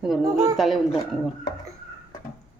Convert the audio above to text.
இது பாருங்க, இப்படி எடுத்தாலே வந்துடும்.